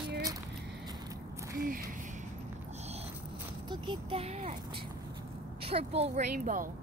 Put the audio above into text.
Here. Oh, look at that. Triple rainbow.